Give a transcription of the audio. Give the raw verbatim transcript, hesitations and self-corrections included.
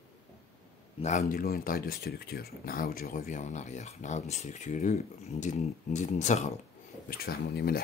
نعاود نديرلو une taille de structure، نعاود je reviens en arrière، نعاود نستركتورو، نزيد نزيد نصغرو باش تفهموني مليح.